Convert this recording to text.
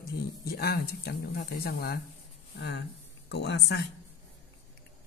Thì ý A là chắc chắn chúng ta thấy rằng là câu A sai.